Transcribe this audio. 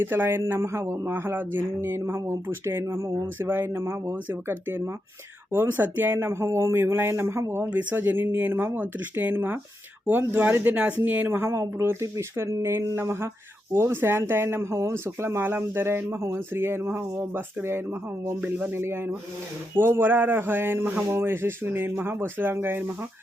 శీతలాయ నమః. ఓం ఆహ్లాదజన్యే నమః. ఓం పుష్ట్యాయ నమః. ఓం శివాయ నమః. ఓం శివకర్తే నమః. ఓం సత్యాయ నమః. ఓం విమలాయ నమః. ఓం విశ్వజనన్యే నమః. ఓం తృష్ట్యాయ నమః. ఓం ద్వారిద్ర్యనాశిన్యై నమః. ఓం బృహతి పుష్కరిణ్యై నమః. ఓం శాంతాయ నమః. ఓం శుక్లమాలాంధరాయ నమః. ఓం శ్రీయాయ నమః. ఓం భాస్కరాయ నమః. ఓం బిల్వనిలయాయ నమః. ఓం వరారోహాయ నమః. ఓం యశస్వినే నమః. వసురాంగాయ నమః.